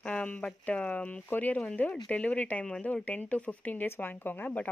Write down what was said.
But courier வந்து delivery time வந்து ஒரு 10 to 15 days வாங்கிக்கோங்க. பட்.